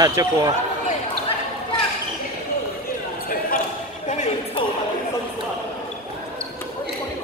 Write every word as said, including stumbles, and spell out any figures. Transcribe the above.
结果。